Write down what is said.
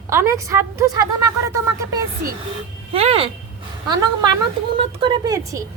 অনেক সাধ্য সাধনা করে তোমাকে পেয়েছি, হ্যাঁ, অনেক মানত মুনত করে পেয়েছি।